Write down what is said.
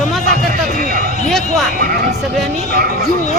समाजाकरता तुम्ही एक व्हा आणि सगळ्यांनी जीव.